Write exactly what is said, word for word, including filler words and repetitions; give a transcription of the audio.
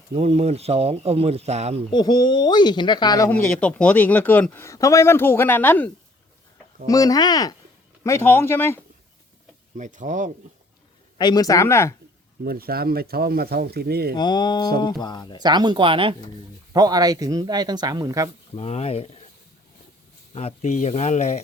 นู่นหมื่นสองเออหมื่นสาม โอ้โหเห็นราคาแล้วผมอยากจะตบหัวตัวเองเหลือเกินทำไมมันถูกขนาดนั้นหมื่นห้าไม่ท้องใช่ไหม ไม่ท้อง ไอ้หมื่นสามน่ะ หมื่นสามไม่ท้องมาท้องที่นี่ อ๋อ สมกว่าเลย สามหมื่นกว่านะ อืม เพราะอะไรถึงได้ตั้งสามหมื่นครับ ไม่อาตีอย่างนั้นแหละ